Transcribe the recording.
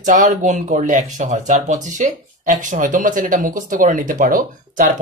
4 গুণ করলে 100 হয়, 4 25-এ 100 হয়। তোমরা চাইলে এটা মুখস্থ করে নিতে পারো। 4।